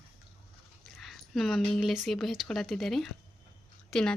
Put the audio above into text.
ನಮ್ಮ ಮಮ್ಮಿಗೆ ಸೇಬು ಹೆಚ್ಚಿಕೊಡತ್ತಿದ್ದೆ ರೀ. ತಿನ್ನ.